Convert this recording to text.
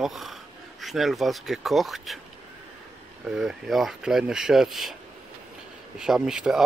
Noch schnell was gekocht. Ja, kleiner Scherz. Ich habe mich